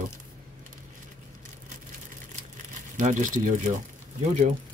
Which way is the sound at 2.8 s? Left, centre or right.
Right.